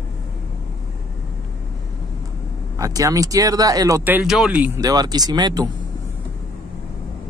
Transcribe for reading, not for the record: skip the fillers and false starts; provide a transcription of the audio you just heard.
Aquí a mi izquierda el Hotel Jolly de Barquisimeto.